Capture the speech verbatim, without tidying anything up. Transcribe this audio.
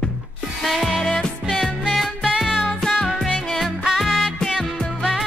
My head is spinning, bells are ringing, I can't move.